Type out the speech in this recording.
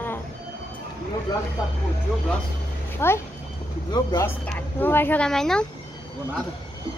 Meu braço tá curto, meu braço. Oi? Meu braço tá curto. Não vai jogar mais não? Vou nada.